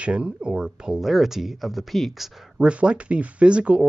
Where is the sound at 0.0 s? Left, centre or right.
Centre.